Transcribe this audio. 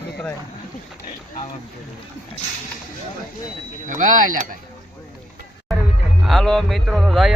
હાલો મિત્રો, તો જાય.